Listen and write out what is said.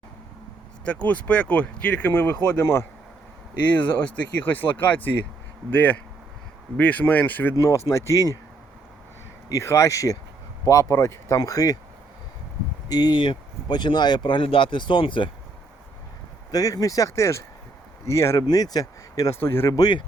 В таку спеку тільки ми виходимо із ось таких ось локацій, де більш-менш відносна тінь і хащі, папороть та мхи, і починає проглядати сонце. В таких місцях теж є грибниця і ростуть гриби.